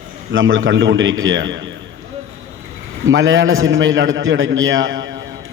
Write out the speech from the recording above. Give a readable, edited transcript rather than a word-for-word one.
നമ്മൾ കണ്ടുകൊണ്ടിരിക്കുകയാണ്. മലയാള സിനിമയിൽ അടുത്തിടങ്ങിയ.